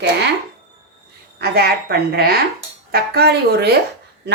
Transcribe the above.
அதை ஆட் பண்ணுறேன். தக்காளி ஒரு